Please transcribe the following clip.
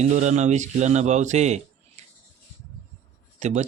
ટિંડોરાના 20 કિલોના ભાવ છે તે.